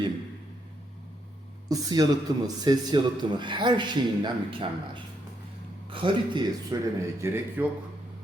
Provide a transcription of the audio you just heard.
Isı yalıtımı, ses yalıtımı her şeyinden mükemmel. Kaliteye söylemeye gerek yok.